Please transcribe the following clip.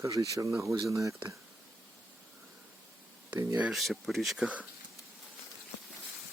Кажи, чорногузіна, як ти тиняєшся по річках.